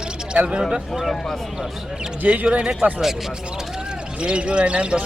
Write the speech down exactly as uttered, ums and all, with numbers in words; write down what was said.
অ্যালবিনোটা? যেই জোড়াই নেন পাঁচ হাজার। যেই জোড়াই নেন।